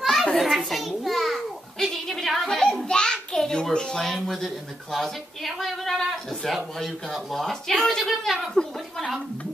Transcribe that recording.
You were playing with it in the closet? Is that why you got lost?